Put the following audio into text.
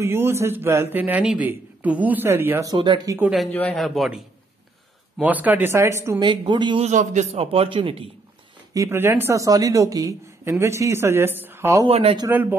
Use his wealth in any way to woo Celia so that he could enjoy her body. Mosca decides to make good use of this opportunity. He presents a soliloquy in which he suggests how a natural